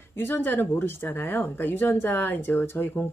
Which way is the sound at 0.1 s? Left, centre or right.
Left.